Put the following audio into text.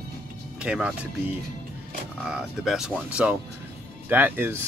Came out to be the best one. So that is